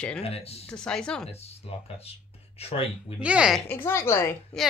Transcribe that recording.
And it's to saison. It's like a treat when you Yeah, exactly. Yeah.